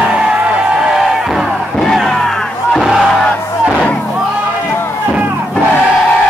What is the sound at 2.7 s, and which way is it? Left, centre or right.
Battle cry, centre.